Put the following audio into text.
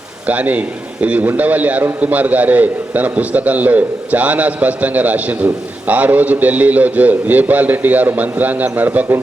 కానీ ఇది ఉండవల్లి అరుణ్ కుమార్ గారే తన పుస్తకంలో చాలా స్పష్టంగా రాసిండ్రు. ఆ రోజు ఢిల్లీలో జైపాల్ రెడ్డి గారు మంత్రాంగం నడపకుండా.